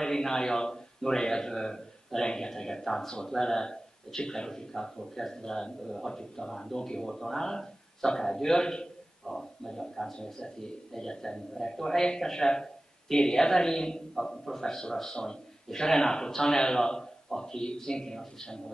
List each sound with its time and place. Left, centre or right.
0.0 s a man's voice: centre